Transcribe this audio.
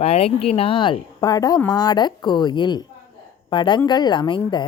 வழங்கினாள். படமாடக் கோயில். படங்கள் அமைந்த.